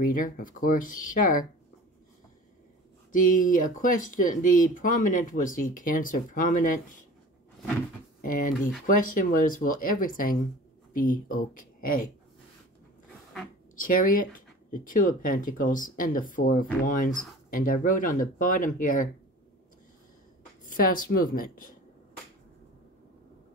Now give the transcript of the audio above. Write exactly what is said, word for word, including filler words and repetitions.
Reader, of course, Shar. The uh, question, the prominent was the Cancer prominent, and the question was, will everything be okay? Chariot, the Two of Pentacles, and the Four of Wands. And I wrote on the bottom here, fast movement.